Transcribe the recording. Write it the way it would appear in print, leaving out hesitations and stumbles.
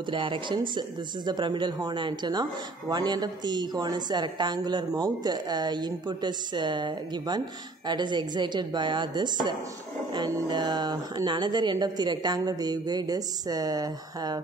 Directions. This is the pyramidal horn antenna. One end of the horn is a rectangular mouth. Input is given, that is excited by this, and another end of the rectangular waveguide is